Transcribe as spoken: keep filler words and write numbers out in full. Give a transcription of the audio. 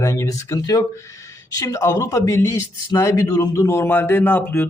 Herhangi bir sıkıntı yok. Şimdi Avrupa Birliği istisnai bir durumdu. Normalde ne yapılıyordu?